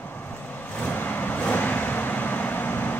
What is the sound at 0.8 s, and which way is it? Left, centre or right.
Vehicle, left.